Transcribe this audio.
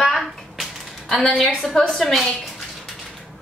Back. And then you're supposed to make